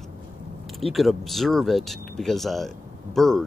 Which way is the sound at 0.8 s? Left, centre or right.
Centre.